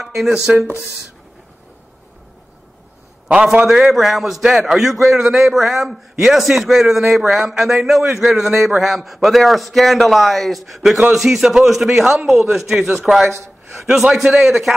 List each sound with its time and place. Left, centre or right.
0.0 s a sound: centre
0.5 s speech: right
3.7 s a man's voice: centre